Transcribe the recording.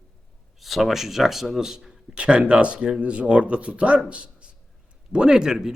Savaşacaksanız kendi askerinizi orada tutar mısınız? Bu nedir?